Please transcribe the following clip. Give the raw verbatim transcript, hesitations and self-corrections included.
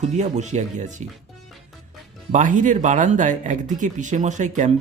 খুলিয়া বসিয়া গিয়াছি। বাহিরের বারান্দায় একদিকে পিসেমশাই।